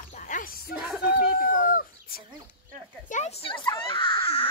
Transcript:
That's so soft. Yeah, it's so soft.